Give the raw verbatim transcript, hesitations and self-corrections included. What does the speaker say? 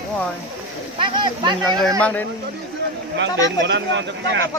Đúng rồi. Mình là người mang đến mang đến món ăn ngon cho khách hàng.